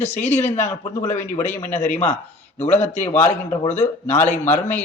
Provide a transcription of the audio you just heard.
இந்த செய்திகளை நாங்கள் புரிந்து கொள்ள வேண்டிய விடயம் என்ன தெரியுமா? இந்த உலகத்திலே வாழ்கின்ற பொழுது நாளை மறுமை.